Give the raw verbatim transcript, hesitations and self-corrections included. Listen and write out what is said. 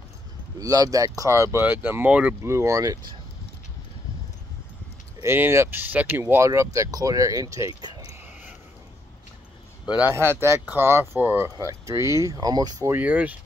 Love that car, but the motor blew on it. It ended up sucking water up that cold air intake. But I had that car for like three, almost four years.